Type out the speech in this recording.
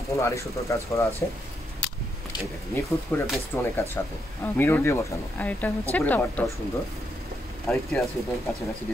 কোনো আড়াই সুতোর কাজ করা আছে। এই দেখেন, নিখুঁত করে আপনি স্টোনের কাজ সাথে মিরর দিয়ে বসানো। আর এটা হচ্ছে উপরে পাটটাও সুন্দর। আরেকটি আছে এটার কাছাকাছি।